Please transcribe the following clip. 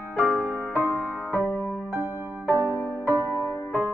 (no speech)